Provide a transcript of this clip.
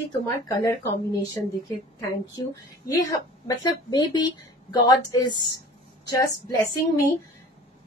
তোমার colour combination দেখে। Thank you. ये मतलब maybe God is just blessing me.